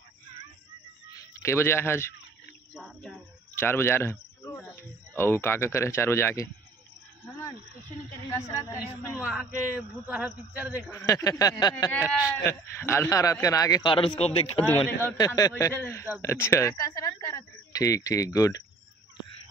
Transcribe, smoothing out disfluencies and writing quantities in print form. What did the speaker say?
के बजे आए आज? 4 बजे आ रहे। और का का करे 4 बजे आके? हमन कुछ नहीं करे, कसरत करे। स्कूल में आके भूत वाला पिक्चर देखा। आधा रात का ना आके हॉरर स्कोप देखता तुमन। अच्छा। कसरत करत। ठीक ठीक, गुड।